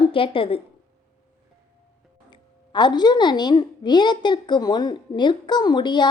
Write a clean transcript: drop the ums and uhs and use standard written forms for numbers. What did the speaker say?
கேட்டது. அர்ஜுனனின் வீரத்திற்கு முன் நிற்க முடியாத.